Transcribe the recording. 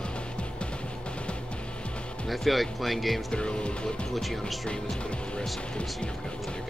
And I feel like playing games that are a little glitchy on a stream is a bit of a risk because you never know when they're